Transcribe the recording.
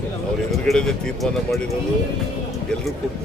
ಅವ್ರ ಎದುರುಗಡೆನೆ ತೀರ್ಮಾನ ಮಾಡಿರೋದು, ಎಲ್ಲರೂ.